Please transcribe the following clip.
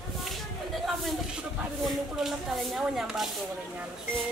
Nte ŋa a fo nte fututa paa bi niŋ kuloo lafita a la ɲaa wo ɲaa m be a soto la ɲaama. So,